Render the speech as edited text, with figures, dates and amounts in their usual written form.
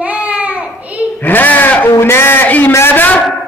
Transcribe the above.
هؤلاء ماذا؟